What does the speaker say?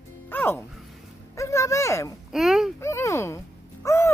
Oh, it's not bad. Mm.